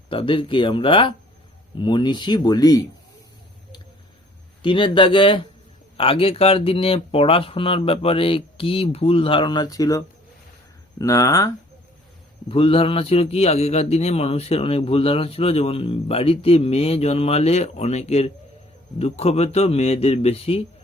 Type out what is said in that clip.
তাদেরকে আমরা মনীষী বলি। তিনের দাগে আগেকার দিনে পড়াশোনার ব্যাপারে কি ভুল ধারণা ছিল? না, ভুল ধারণা ছিল কি, আগেকার দিনে মানুষের অনেক ভুল ধারণা ছিল, যেমন বাড়িতে মেয়ে জন্মালে অনেকের দুঃখ পেত, মেয়েদের বেশি।